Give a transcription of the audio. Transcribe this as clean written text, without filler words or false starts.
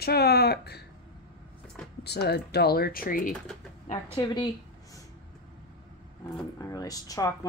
Chalk. It's a Dollar Tree activity. I realized chalk.